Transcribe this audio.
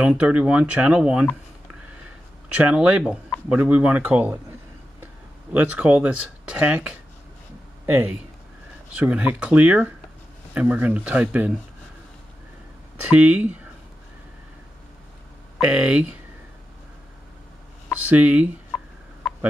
Zone 31, channel 1, channel label. What do we want to call it? Let's call this TAC A. So we're going to hit clear, and we're going to type in T A C by